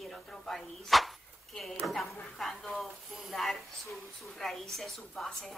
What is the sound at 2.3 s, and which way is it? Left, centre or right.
A woman's voice, centre.